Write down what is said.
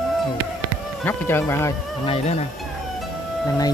Ừ. Nhóc hết trơn bạn ơi, thằng này nữa nè. Đằng này.